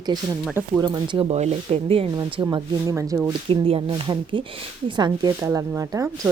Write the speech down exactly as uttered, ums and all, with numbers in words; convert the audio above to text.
అనమాట కూర మంచిగా బాయిల్ అయిపోయింది అండ్ మంచిగా మగ్గింది, మంచిగా ఉడికింది అనడానికి ఈ సంకేతాలు అనమాట. సో.